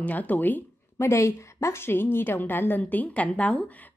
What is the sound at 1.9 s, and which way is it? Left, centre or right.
A woman's voice, left.